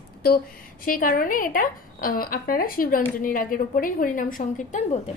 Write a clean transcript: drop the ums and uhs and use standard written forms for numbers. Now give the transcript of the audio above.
তো সেই কারণে এটা আপনারা শিবরঞ্জনী রাগের ওপরেই হরিনাম সংকীর্তন বলতে।